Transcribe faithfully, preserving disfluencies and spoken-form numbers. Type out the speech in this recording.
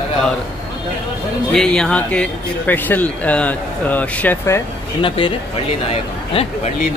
और ये यहाँ के स्पेशल शेफ है। என்ன பேர்? வள்ளி நாயகம். हैं? வள்ளி.